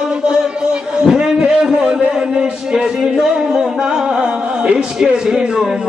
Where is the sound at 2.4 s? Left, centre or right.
Centre.